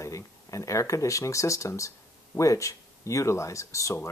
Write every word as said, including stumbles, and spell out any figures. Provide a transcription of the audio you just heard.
And air conditioning systems which utilize solar.